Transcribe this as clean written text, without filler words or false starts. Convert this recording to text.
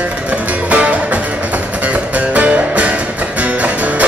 (no speech)